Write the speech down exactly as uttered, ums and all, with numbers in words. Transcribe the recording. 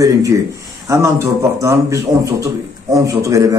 Verim ki, həmən torpaqdan biz on sotuq, on sotuq elə.